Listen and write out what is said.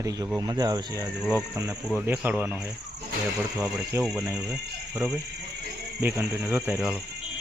ગયો, બહુ મજા આવશે. આજ વ્લોગ તમને પૂરો દેખાડવાનો છે કે ભડથું આપણે કેવું બનાવ્યું છે, બરોબર? બે કન્ટિન્યુ જોતા રહ્યો. હાલો.